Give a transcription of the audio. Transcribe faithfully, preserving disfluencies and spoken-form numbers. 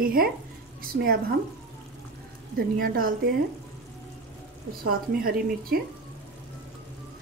है। इसमें अब हम धनिया डालते हैं और साथ में हरी मिर्चें।